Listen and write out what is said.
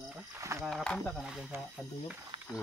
Nakakapunta ka na dyan sa Kanduyog?